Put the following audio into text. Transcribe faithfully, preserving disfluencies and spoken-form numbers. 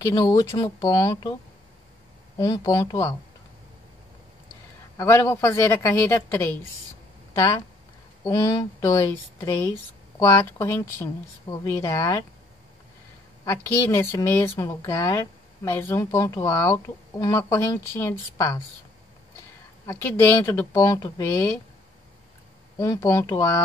Aqui no último ponto, um ponto alto. Agora eu vou fazer a carreira três, tá? Um, dois, três, quatro correntinhas. Vou virar aqui nesse mesmo lugar, mais um ponto alto, uma correntinha de espaço. Aqui dentro do ponto V, um ponto alto.